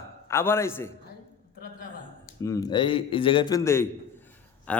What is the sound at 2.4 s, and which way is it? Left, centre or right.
A man's voice, centre.